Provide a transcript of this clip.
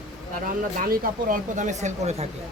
কারণ আমরা দামি কাপড় অল্প দামে সেল করে থাকি।